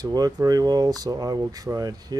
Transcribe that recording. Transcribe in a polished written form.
To work very well, so I will try it here.